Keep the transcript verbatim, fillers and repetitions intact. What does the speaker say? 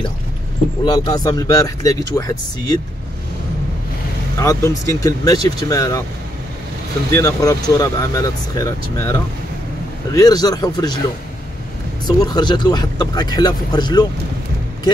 والله القسم البارح تلاقيت واحد السيد عضو مسكين كلب ماشي في تماره، في مدينة أخرى بتراب عماله الصخيرات تماره، غير جرحو في رجلو، تصور خرجت له واحد الطبقة كحلة فوق رجلو.